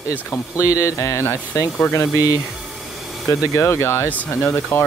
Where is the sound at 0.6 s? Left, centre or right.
Left.